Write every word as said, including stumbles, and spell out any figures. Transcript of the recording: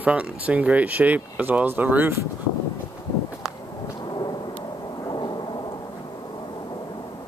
Front's in great shape, as well as the roof.